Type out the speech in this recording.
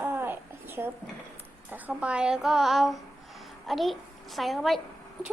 เชิบ ใส่เข้าไปแล้วก็เอา อันนี้ใส่เข้าไป